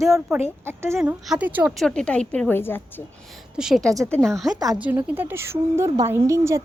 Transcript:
দেওয়ার পরে একটা যেন হাতে চটচটে টাইপের হয়ে যাচ্ছে। তো সেটা যাতে না হয় তার জন্য কিন্তু একটা সুন্দর বাইন্ডিং যাতে।